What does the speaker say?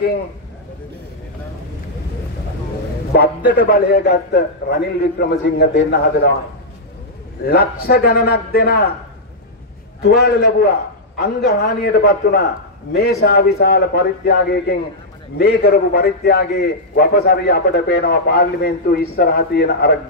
බද්දට බලය ගත්ත රනිල් වික්‍රමසිංහ දෙන්න හදනවා. ලක්ෂ ගණනක් දෙනා තුවාල ලැබුවා, අංග හානියටපත් වුණා. මේ සා විශාල පරිත්‍යාගයකින් මේ කරපු පරිත්‍යාගයේ වපසරිය අපට පේනවා පාර්ලිමේන්තුව ඉස්සරහා තියෙන අර.